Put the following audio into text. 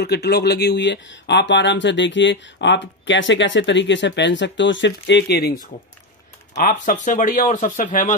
Catalogue लगी हुई है, आप आराम से देखिए आप कैसे कैसे तरीके से पहन सकते हो सिर्फ एक इयरिंग्स को। आप सबसे बढ़िया और सबसे फेमस।